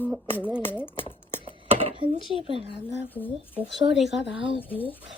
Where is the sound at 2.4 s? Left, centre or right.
Right.